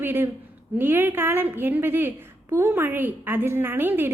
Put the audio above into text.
விடு. நிகழ்காலம் என்பது பூமழை, அதில் நனைந்திடு.